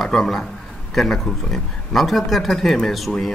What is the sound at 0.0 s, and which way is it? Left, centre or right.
A man's voice, centre.